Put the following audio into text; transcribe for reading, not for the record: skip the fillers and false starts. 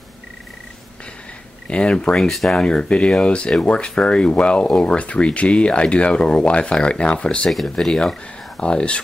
And it brings down your videos. It works very well over 3G. I do have it over Wi-Fi right now for the sake of the video. You